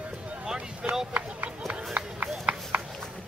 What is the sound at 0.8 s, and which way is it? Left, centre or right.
Run, right.